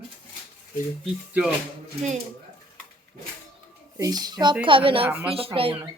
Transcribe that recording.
এই যে fish chop. সব খাবে না, ফিশ আমরা তো খাবো ফ্রাই। না।